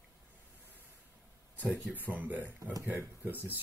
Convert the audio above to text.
take it from there, okay, because it's